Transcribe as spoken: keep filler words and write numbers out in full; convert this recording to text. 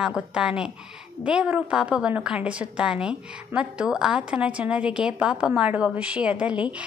ಆಗುತ್ತಾನೆ. ದೇವರು ಪಾಪವನ್ನು ಖಂಡಿಸುತ್ತಾನೆ ಮತ್ತು ಆತನ ಜನರಿಗೆ ಪಾಪ ಮಾಡುವ ವಿಷಯದಲ್ಲಿ.